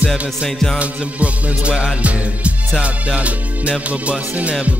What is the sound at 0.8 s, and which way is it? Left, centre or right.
Music, right.